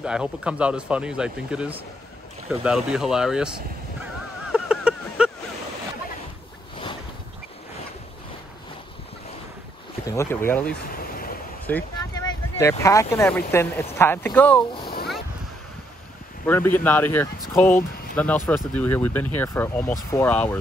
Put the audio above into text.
I hope it comes out as funny as I think it is, because that'll be hilarious. Look at, we got to leave. See? They're packing everything. It's time to go. We're going to be getting out of here. It's cold. Nothing else for us to do here. We've been here for almost 4 hours.